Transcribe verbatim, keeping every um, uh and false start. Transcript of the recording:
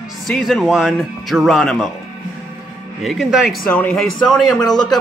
Season one, Geronimo. You can thank Sony. Hey, Sony, I'm gonna look up